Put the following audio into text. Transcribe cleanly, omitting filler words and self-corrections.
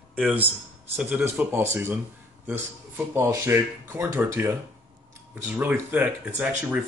Is, since it is football season, this football-shaped corn tortilla, which is really thick. It's actually